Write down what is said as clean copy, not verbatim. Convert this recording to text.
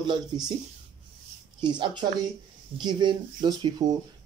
Toddler's visit. He's actually giving those people.